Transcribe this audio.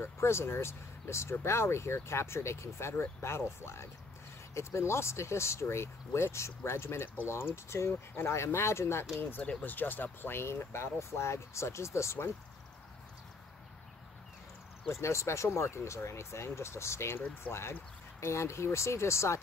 Prisoners, Mr. Bowrey here captured a Confederate battle flag. It's been lost to history which regiment it belonged to, and I imagine that means that it was just a plain battle flag, such as this one, with no special markings or anything, just a standard flag. And he received his